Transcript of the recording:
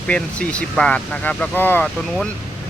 เป็น 40 บาทนะครับ แล้วก็ตัวนู้น